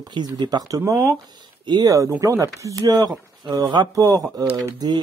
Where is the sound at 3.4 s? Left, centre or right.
Right.